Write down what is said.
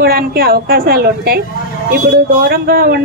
అవకాశాలు ఉంటాయి. ఇప్పుడు దూరంగా.